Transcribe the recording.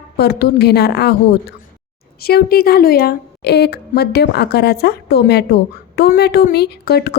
परतून घेणार आहोत. शेवटी घालूया एक मध्यम आकाराचा टोमॅटो. टोमॅटो मी कट.